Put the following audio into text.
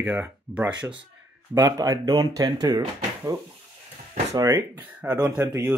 Brushes, but I don't tend to, oh, sorry, I don't tend to use